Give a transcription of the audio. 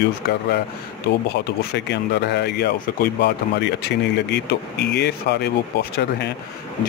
Use कर रहा है तो वो बहुत गुस्से के अंदर है या उसे कोई बात हमारी अच्छी नहीं लगी। तो ये सारे वो पोस्चर हैं।